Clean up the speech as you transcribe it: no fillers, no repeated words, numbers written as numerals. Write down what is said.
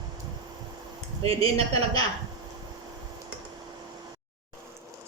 Ready na talaga.